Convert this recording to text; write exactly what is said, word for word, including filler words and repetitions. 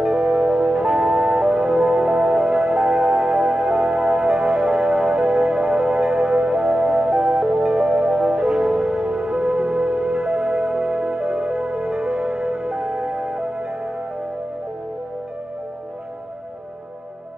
(no speech)